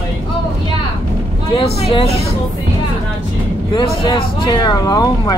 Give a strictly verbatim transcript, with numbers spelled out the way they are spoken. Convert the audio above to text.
Oh, yeah. This, this, Things are not cheap. This, this chair alone.